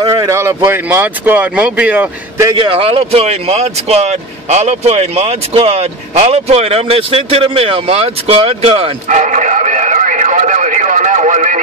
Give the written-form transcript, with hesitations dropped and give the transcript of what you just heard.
All right, Hollow Point Mod Squad, Mobile. Take it, Hollow Point Mod Squad, Hollow Point Mod Squad, Hollow Point. I'm listening to the mail. Mod Squad gone. Copy that. All right, squad, that was you on that one, man.